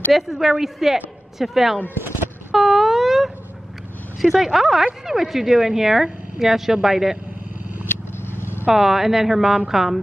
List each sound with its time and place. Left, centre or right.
0.1 s speech: centre
2.5 s a sound: centre
4.2 s speech: centre
7.8 s vehicle: left
8.7 s speech: centre